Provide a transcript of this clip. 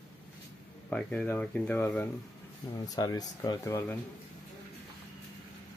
পাইকারি দামে কিনতে পারবেন, সার্ভিস করতে পারবেন।